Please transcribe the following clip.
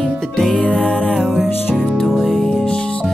The day that hours drift away. It's just